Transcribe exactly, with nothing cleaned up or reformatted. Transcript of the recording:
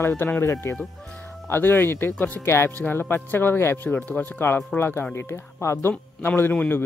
അളവിൽ തന്നെ അങ്ങോട്ട് കട്ട് ചെയ്തു. അത് കഴിഞ്ഞിട്ട് കുറച്ച് ക്യാപ്സിക്കം, നല്ല പച്ച കളർ ക്യാപ്സിക്കം എടുത്തു, കുറച്ച് കളർഫുള്ളാക്കാൻ വേണ്ടിയിട്ട്. അപ്പോൾ അതും നമ്മളിതിന് മുന്നേ.